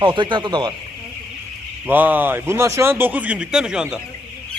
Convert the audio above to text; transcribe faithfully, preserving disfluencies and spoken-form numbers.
Ha, o tek tarafta da var. Vay, bunlar şu an dokuz günlük değil mi şu anda?